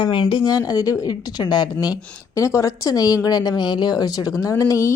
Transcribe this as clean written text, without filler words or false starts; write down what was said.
വേണ്ടി ഞാൻ അതിൽ ഇട്ടിട്ടുണ്ടായിരുന്നേ. പിന്നെ കുറച്ച് നെയ്യും കൂടെ എന്റെ മേലെ ഒഴിച്ചു കൊടുക്കുന്നു. അവന് നെയ്യ്.